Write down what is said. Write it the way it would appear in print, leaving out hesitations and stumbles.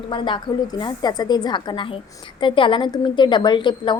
तुम्हाला दाखवली होती ना, त्याचं ते झाकण आहे. तर त्याला ना तुम्ही ते डबल टेप लावून.